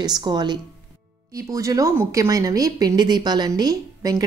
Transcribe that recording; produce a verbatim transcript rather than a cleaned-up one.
చేసుకోవాలి. ఈ పూజలో ముఖ్యమైనవి పిండి దీపాలండి. వెంకట.